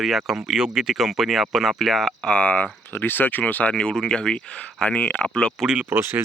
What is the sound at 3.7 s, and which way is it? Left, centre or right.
Speech, centre.